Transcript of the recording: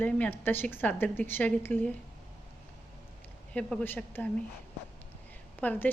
मी आत्ताशी साधक दीक्षा घेतली आहे. हे बघू शकता आम्ही परदेश.